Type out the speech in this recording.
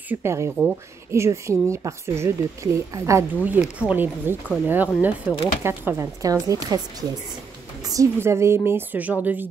Super-héros. Et je finis par ce jeu de clés à douille pour les bricoleurs, 9,95 € les 13 pièces. Si vous avez aimé ce genre de vidéo,